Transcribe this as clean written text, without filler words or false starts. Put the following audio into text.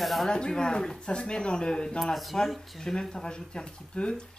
Alors là, tu vois, ça se met dans la toile. Je vais même te rajouter un petit peu.